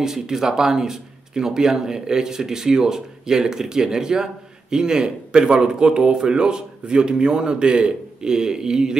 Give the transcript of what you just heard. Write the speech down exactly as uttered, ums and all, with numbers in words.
Της δαπάνης στην οποία έχεις ετησίως για ηλεκτρική ενέργεια. Είναι περιβαλλοντικό το όφελος, διότι μειώνονται οι